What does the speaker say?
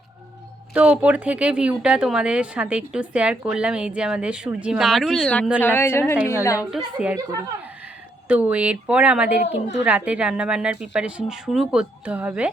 তো ওপর থেকে ভিউটা তোমাদের সাথে একটু শেয়ার করলাম। এই যে আমাদের সূর্যি মামা, কি সুন্দর লাগছে না, তাই ভাবলাম একটু শেয়ার করি। তো এরপর আমাদের কিন্তু রাতের রান্নাবান্নার প্রিপারেশন শুরু করতে হবে।